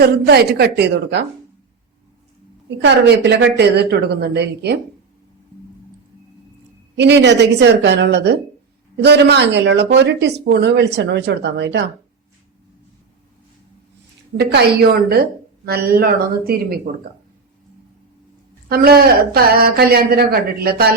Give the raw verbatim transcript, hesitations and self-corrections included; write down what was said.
ചെറുതായിട്ട് കട്ട് ചെയ്ത് കൊടുക്കാം. ഈ കറിവേപ്പില കട്ട് ചെയ്ത് ഇട്ട് കൊടുക്കുന്നുണ്ട് എനിക്ക്. ഇനി ഇതിനകത്തേക്ക് ചേർക്കാനുള്ളത്, ഇതൊരു മാങ്ങയിലുള്ളപ്പോൾ ഒരു ടീസ്പൂണ് വെളിച്ചെണ്ണ ഒഴിച്ചു കൊടുത്താൽ മതി കേട്ടോ. എന്നിട്ട് കൈ കൊണ്ട് നല്ലോണം ഒന്ന് തിരുമ്മി കൊടുക്കാം. നമ്മള് കല്യാണത്തിനൊക്കെ കണ്ടിട്ടില്ലേ, തല.